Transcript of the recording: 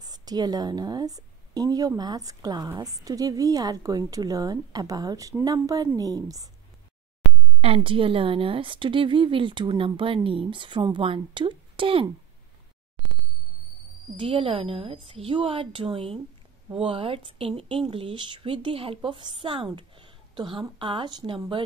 Dear learners, in your maths class, today we are going to learn about number names. And dear learners, today we will do number names from 1 to 10. Dear learners, you are doing words in English with the help of sound. तो हम आज number